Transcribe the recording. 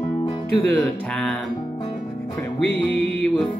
To the time when we were